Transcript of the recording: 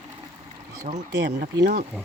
สองแต้มแล้วพี่น้อง